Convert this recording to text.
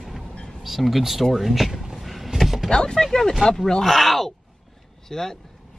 Some good storage. That looks like you have it up real high. Ow! See that?